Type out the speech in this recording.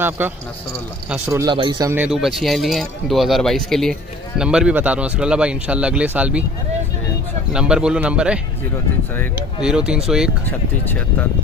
आपका? Nasrallah. Nasrallah भाई से हमने दो बच्चियाँ ली हैं 2022 के लिए। नंबर भी बता दो नसरुल्लाह भाई, इंशाल्लाह अगले साल भी। नंबर बोलो, नंबर है 0301 0301 3676।